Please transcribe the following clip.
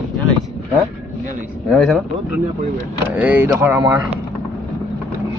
ধুনীয়া লাগিছে। হা? ধুনীয়া লাগিছে। ধুনীয়া লাগিছে ন? বহুত ধুনীয়া পৰিৱেশ। এইডোখৰ আমাৰ।